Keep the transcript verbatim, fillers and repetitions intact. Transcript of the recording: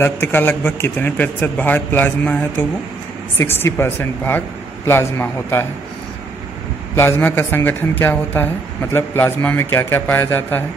रक्त का लगभग कितने प्रतिशत भाग प्लाज्मा है? तो वो साठ परसेंट भाग प्लाज्मा होता है। प्लाज्मा का संगठन क्या होता है, मतलब प्लाज्मा में क्या क्या पाया जाता है?